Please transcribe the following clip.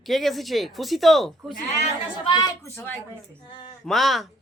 Cake এসেছে, খুশি তো? মা।